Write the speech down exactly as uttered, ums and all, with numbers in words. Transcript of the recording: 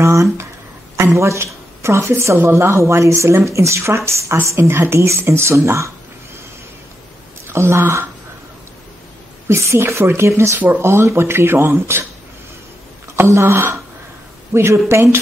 Quran and what Prophet sallallahu alaihi wasallam instructs us in Hadith and Sunnah. Allah, we seek forgiveness for all what we wronged. Allah, we repent.